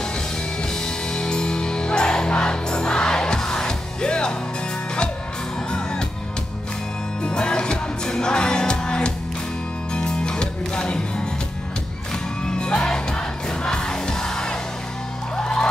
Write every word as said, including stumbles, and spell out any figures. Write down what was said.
Welcome to my life. Yeah. Oh. Welcome to my life. Everybody. Welcome to my life.